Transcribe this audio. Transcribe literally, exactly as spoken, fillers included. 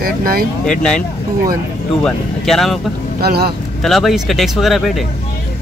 Eight nine eight nine two one two one. क्या नाम है आपका? तलहा। तलहा भाई, इसका टैक्स वगैरह पेड है?